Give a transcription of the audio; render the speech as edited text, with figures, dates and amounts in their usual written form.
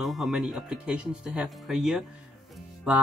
Know how many applications they have per year, but.